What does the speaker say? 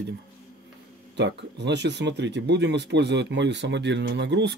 Так, значит, смотрите, будем использовать мою самодельную нагрузку.